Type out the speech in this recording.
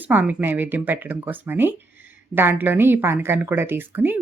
స్వామికి నైవేద్యం పెట్టడం కోసమని. దాంట్లోని ఈ పానకాన్ని కూడా తీసుకుని.